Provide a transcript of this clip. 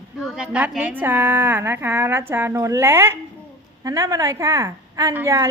นัทนิชานะคะ รัชชานนท์และ หันหน้ามาหน่อยค่ะ อัญญา